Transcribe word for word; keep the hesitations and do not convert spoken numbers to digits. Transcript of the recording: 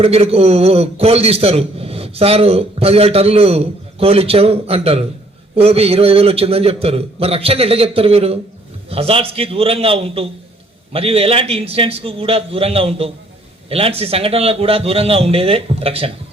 ఇప్పుడు మీరు కోల్ తీస్తారు, సారు పదివేల టన్నులు కోల్ ఇచ్చాము అంటారు, ఓబీ ఇరవై వేలు వచ్చిందని చెప్తారు. మరి రక్షణ ఎట్లా చెప్తారు మీరు? హజార్డ్స్కి దూరంగా ఉంటూ మరియు ఎలాంటి ఇన్సిడెంట్స్కు కూడా దూరంగా ఉంటూ, ఎలాంటి సంఘటనలకు కూడా దూరంగా ఉండేదే రక్షణ.